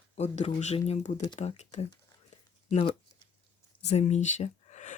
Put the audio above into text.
Одруження буде так і так. На заміжжя.